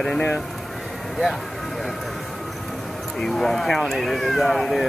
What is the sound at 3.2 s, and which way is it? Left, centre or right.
Speech, centre.